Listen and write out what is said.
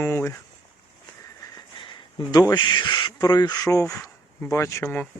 Дощ пройшов, бачимо.